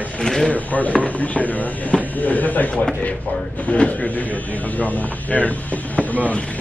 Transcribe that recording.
Yeah, of course, bro. Appreciate it, man. Yeah. It's just like one day apart. Yeah, it's good, dude. How's it going, man? Aaron. Ramon.